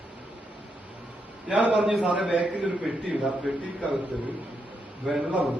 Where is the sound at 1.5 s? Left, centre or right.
Right.